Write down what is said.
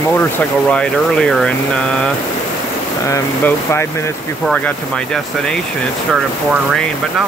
Motorcycle ride earlier, and about 5 minutes before I got to my destination, it started pouring rain, but not